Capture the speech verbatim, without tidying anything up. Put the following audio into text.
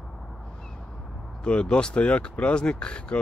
To je dosta jak praznik, kao